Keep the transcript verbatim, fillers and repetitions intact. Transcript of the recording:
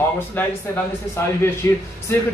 Hogwarts Legacy será necessário investir cerca